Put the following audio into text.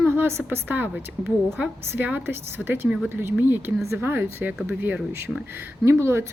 Могла сопоставить Бога, святость с вот этими вот людьми, які називаються якобы верующими. Мені було.